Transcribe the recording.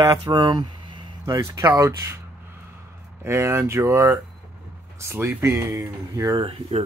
Bathroom, nice couch, and your sleeping, your